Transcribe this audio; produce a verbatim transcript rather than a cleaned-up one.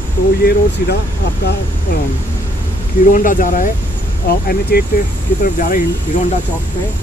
तो ये रोड सीधा आपका हीरोहोंडा जा रहा है, N H eight की तरफ जा रहा है, हीरोहोंडा चौक पे।